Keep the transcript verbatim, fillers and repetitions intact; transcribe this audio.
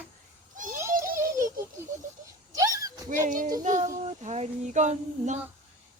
외나무 다리 건너.